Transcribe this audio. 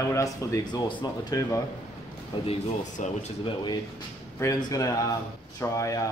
Us for the exhaust, not the turbo, but the exhaust, so which is a bit weird. Brennan's gonna try.